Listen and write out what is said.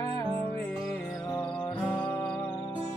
Gawe lara.